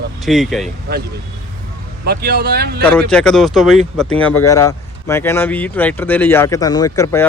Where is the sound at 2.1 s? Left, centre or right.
Right.